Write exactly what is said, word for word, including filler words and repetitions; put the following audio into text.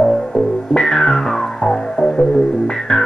(no speech)